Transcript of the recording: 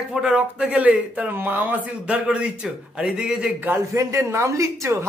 এক ফোঁটা রক্ত গেলে তার মা মাসি উদ্ধার করে দিচ্ছ, আর এদিকে যে গার্লফ্রেন্ডের নাম লিখছো।